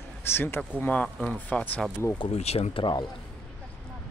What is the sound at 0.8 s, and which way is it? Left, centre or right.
Speech, centre.